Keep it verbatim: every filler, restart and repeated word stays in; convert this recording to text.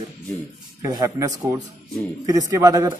जी। फिर happiness course, जी। फिर इसके बाद अगर।